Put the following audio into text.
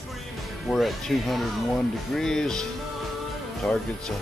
We're at 201 degrees. Target's